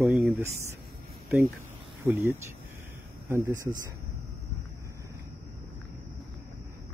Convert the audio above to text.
Showing in this pink foliage, and this is.